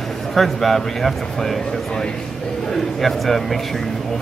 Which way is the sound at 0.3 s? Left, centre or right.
Centre.